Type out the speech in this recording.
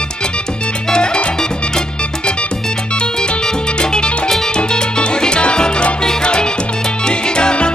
Mi guitarra tropical, mi guitarra.